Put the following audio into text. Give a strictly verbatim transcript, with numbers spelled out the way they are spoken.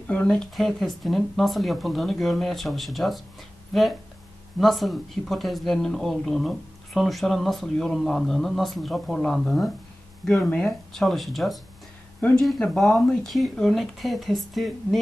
Örnek T testinin nasıl yapıldığını görmeye çalışacağız ve nasıl hipotezlerinin olduğunu, sonuçların nasıl yorumlandığını, nasıl raporlandığını görmeye çalışacağız. Öncelikle bağımlı iki örnek T testi ne?